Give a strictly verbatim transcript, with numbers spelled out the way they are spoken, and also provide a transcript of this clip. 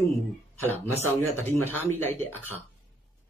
မူဟလာမဆောင်ရွက်တတိမထားမိလိုက်တဲ့အခါ။